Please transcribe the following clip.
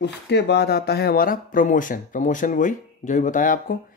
उसके बाद आता है हमारा प्रमोशन। प्रमोशन वही जो भी बताया आपको।